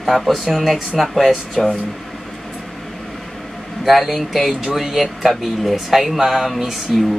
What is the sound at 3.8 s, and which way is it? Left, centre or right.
Speech, centre.